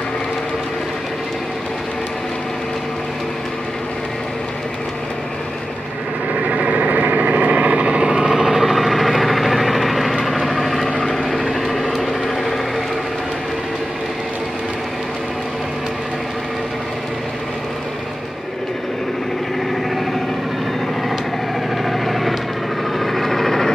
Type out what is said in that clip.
(no speech)